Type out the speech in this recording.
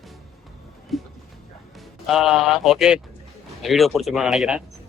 Okay, video பிடிச்சிருக்கும்னு நினைக்கிறேன்.